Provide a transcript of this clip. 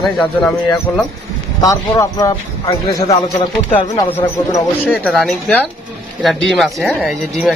নাই, যার জন্য আমি ইয়া করলাম। তারপরও আপনারা আঙ্কেলের সাথে আলোচনা করতে পারবেন, আলোচনা করবেন অবশ্যই। এটা রানিং পেয়ার, এটা ডিম আছে, হ্যাঁ, এই যে ডিম।